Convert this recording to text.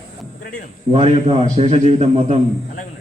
వారి యొక్క శేష జీవితం మొత్తం.